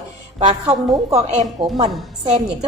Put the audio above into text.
và không muốn con em của mình xem những cái.